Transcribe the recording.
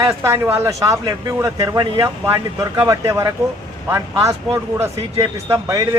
రాజస్థాన్ వాళ్ళ షాపులు ఎవ్వి కూడా తెరవనీయం. వాడిని దొరకబట్టే వరకు వాని పాస్పోర్ట్ కూడా సీజ్ చేపిస్తాం. బయట.